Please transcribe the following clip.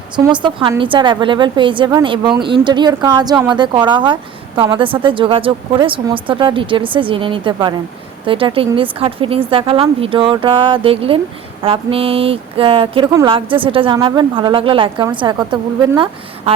সমস্ত furniture available পেয়ে যাবেন এবং ইন্টেরিয়র কাজও আমাদের করা হয়। তো আমাদের সাথে যোগাযোগ করে সমস্তটা ডিটেলসে জেনে নিতে পারেন। তো এটা একটা ইংলিশ খাট ফিটিংস দেখালাম, ভিডিওটা দেখলেন আর আপনি কীরকম লাগছে সেটা জানাবেন। ভালো লাগলে like, comment, share করতে ভুলবেন না। আর